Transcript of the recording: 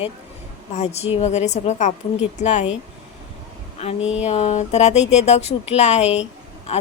भाजी वगैरे सगळं कापून घेतलं आहे. आणि तर आता इथे दक्ष उठला आहे.